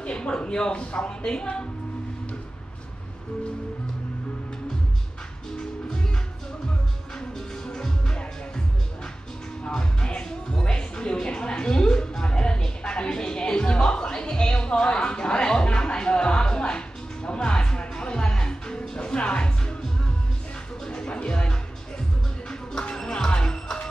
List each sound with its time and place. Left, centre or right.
0.0 s speech: left
7.2 s music: centre
9.7 s music: left
20.8 s music: centre